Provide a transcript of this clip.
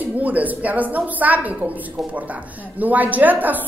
Seguras, porque elas não sabem como se comportar. Não adianta.